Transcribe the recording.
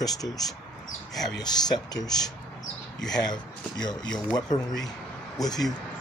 Crystals, you have your scepters, you have your weaponry with you.